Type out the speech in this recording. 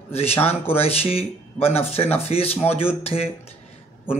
ज़ीशान कुरैशी बनफ्स नफीस मौजूद थे।